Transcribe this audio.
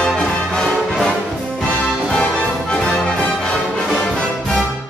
(no speech)